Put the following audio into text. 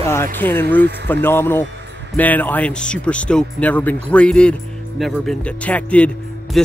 Canon Ruth, phenomenal. Man, I am super stoked. Never been graded, never been detected.